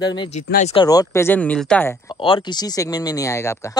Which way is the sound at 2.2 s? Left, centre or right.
Centre.